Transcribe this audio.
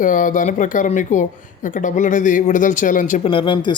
దాని ప్రకారం మీకు యొక్క డబ్బులు అనేది విడుదల చేయాలని చెప్పి నిర్ణయం తీసుకుంది.